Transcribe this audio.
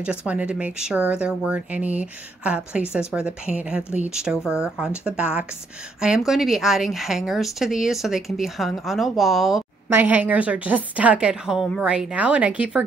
I just wanted to make sure there weren't any places where the paint had leached over onto the backs. I am going to be adding hangers to these so they can be hung on a wall. My hangers are just stuck at home right now, and I keep forgetting.